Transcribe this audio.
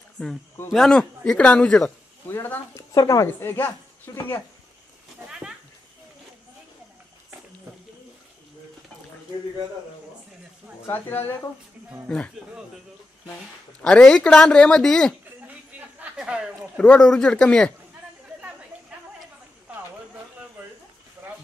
आणू इकडं आणू उजेडात. उजेडात आणू. सरका मागे. ए घ्या शूटिंग घ्या. का तिला को? नाही. अरे इकडं आण रे मधी, रोड उजेड कमी आहे.